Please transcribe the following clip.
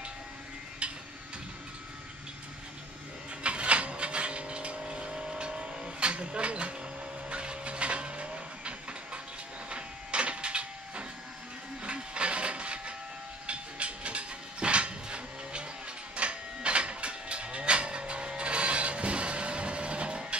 (no speech)